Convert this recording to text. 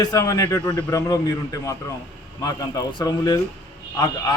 చేస్తామనేటటువంటి భ్రమలో మీరుంటే మాత్రం మాకు అంత అవసరము లేదు.